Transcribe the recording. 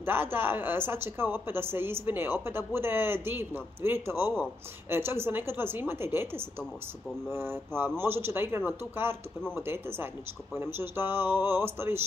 Da, sad će kao opet da se izvine, opet da bude divna. Vidite ovo, čak za nekad vas vi imate i dete sa tom osobom, pa možda će da igra na tu kartu, pa imamo dete zajedničko, pa ne možeš da ostaviš.